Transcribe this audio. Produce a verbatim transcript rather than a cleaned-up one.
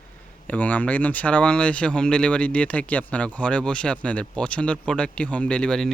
এবং আমরা একদম সারা বাংলাদেশে হোম ডেলিভারি দিয়ে থাকি। আপনারা ঘরে বসে আপনাদের পছন্দের প্রোডাক্টটি হোম ডেলিভারি।